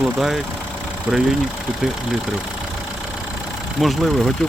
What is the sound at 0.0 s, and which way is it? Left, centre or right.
Speech, centre.